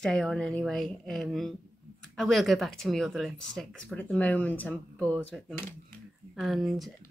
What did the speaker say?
Stay on anyway. I will go back to my other lipsticks, but at the moment I'm bored with them. And